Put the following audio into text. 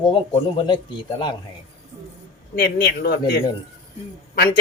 บ่วงกลมเพิ่นเลยตีตารางให้ เน้นๆ โลดติ เน้นๆ มั่นใจ